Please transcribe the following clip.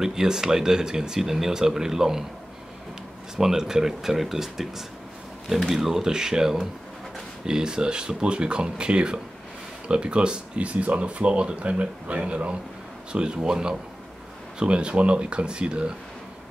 Red ear slider, as you can see, the nails are very long. It's one of the characteristics. Then below the shell is supposed to be concave, but because it is on the floor all the time, right, running around, so it's worn out. So when it's worn out, you can't see the